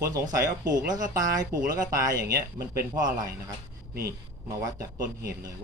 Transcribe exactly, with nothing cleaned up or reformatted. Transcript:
คนสงสัยว่าปลูกแล้วก็ตายปลูกแล้วก็ตายอย่างเงี้ยมันเป็นเพราะอะไรนะครับ นี่มาวัดจากต้นเหตุเลย